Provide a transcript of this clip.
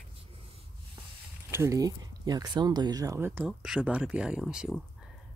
Czyli jak są dojrzałe, to przebarwiają się.